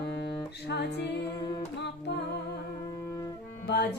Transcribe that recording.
সাজে মাপা। বাজু।